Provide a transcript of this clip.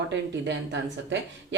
Important ಇದೆ ಅಂತ ಅನ್ಸುತ್ತೆ.